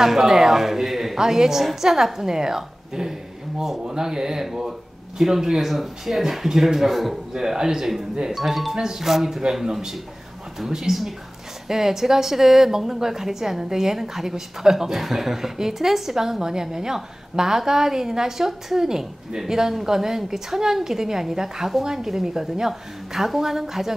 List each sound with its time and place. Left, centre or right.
0.0 s a woman's voice: centre
4.5 s speech: centre
7.3 s a woman's voice: centre